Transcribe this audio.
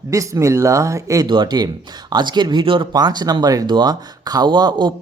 বিসমিল্লাহ এই দোয়াটি। আজকের ভিডিওর 5 নম্বরের দোয়া, খাওয়া ও